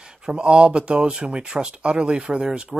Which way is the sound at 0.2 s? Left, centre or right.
Centre.